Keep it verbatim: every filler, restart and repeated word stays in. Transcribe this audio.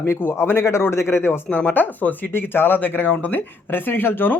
మీకు అవనిగడ్డ రోడ్డు దగ్గర అయితే వస్తుందన్నమాట. సో సిటీకి చాలా దగ్గరగా ఉంటుంది, రెసిడెన్షియల్ జోను.